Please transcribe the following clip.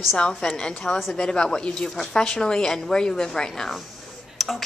Yourself and tell us a bit about what you do professionally and where you live right now.